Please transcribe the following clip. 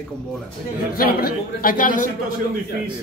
Con bolas. Alcalde, Una situación difícil.